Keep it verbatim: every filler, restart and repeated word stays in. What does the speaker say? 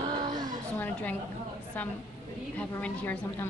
Just wanna drink some peppermint tea or something.